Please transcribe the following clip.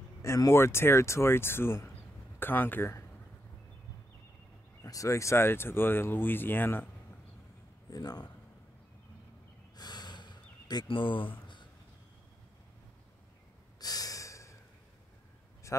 And more territory to conquer. I'm so excited to go to Louisiana. You know, big moves. Shout